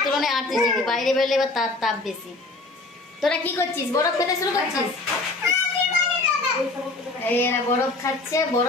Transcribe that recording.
তুলনায় 38 ডিগ্রি, বাইরে বেরোলে এবার তার তাপ বেশি। তোরা কি করছিস? বরফ খেতে শুরু করছিস? এই এরা বরফ খাচ্ছে, বরফ।